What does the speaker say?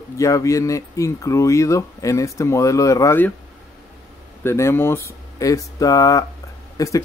Ya viene incluido en este modelo de radio. Tenemos este